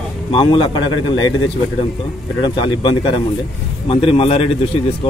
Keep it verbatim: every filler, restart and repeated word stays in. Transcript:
మామూలు అక్కడక్కడికి లైట్ తెచ్చి పెట్టడంతో పెట్టడం చాలా ఇబ్బందికరంగా ఉండే. మంత్రి మల్లారెడ్డి దృష్టికి తీసుకో.